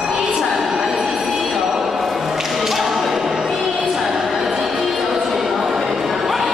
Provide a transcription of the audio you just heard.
B 場女子 C 組傳統拳，B 場女子 D 組傳統拳男子。